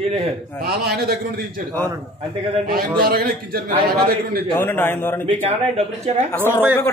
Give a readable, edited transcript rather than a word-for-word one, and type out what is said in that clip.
తాళం ఆయనే దగ్గర ఉండి తీయించాడు. అంతే కదండి. ఆయన ద్వారానే ఎక్కించారు. మీరు ఆయన దగ్గర ఉండి. అవునండి, ఆయన ద్వారా. మీకు ఏమైనా డబ్బులు ఇచ్చారా? అసలు రూపాయి.